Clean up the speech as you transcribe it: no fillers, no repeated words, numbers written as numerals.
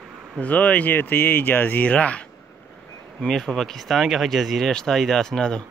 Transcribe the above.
زوی چې ته یې جزیره میش په پاکستان کې خو جزیرې شته، داسې نه ده.